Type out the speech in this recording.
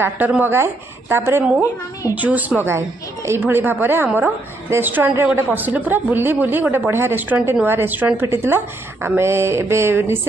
Starter ମଗାଏ, ତାପରେ ମୁଁ juice ମଗାଏ। ଏଇଭଳି ଭାବରେ ଆମର ରେଷ୍ଟୁରାଣ୍ଟରେ ଗୋଟେ ପଶିଲୁ, ପୁରା ବୁଲି ବୁଲି ଗୋଟେ ବଢ଼ିଆ ରେଷ୍ଟୁରାଣ୍ଟ, ନୂଆ ରେଷ୍ଟୁରାଣ୍ଟ ଫିଟିଥିଲା। ଆମେ ଏବେ।